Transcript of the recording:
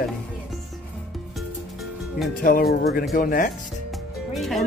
Yes. You gonna tell her where we're gonna go next? Where you going?